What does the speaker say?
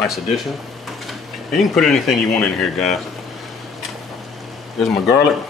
Nice addition. And you can put anything you want in here, guys. There's my garlic.